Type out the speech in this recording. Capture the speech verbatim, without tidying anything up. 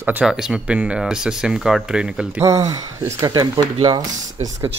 अच्छा, इसमें पिन, इससे SIM card tray निकलती है। हाँ, इसका टेम्पर्ड ग्लास, इसका।